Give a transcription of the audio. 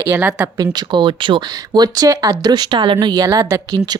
ఎలా తప్పించుకోవచ్చు, వచ్చే అదృష్టాలను ఎలా దక్కించు.